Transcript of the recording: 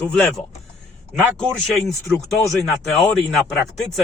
Tu w lewo. Na kursie instruktorzy na teorii, na praktyce.